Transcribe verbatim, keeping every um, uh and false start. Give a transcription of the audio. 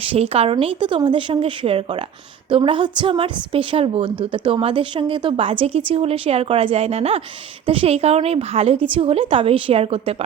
সেই কারণেই তো তোমাদের সঙ্গে শেয়ার করা। তোমরা হচ্ছে আমার স্পেশাল বন্ধু, তো তোমাদের সঙ্গে তো বাজে কিছু হলে শেয়ার করা যায় না, না তো সেই কারণেই ভালো কিছু হলে তবেই শেয়ার করতে পারো।